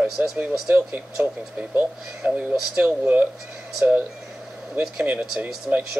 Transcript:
Process. We will still keep talking to people and we will still work with communities to make sure.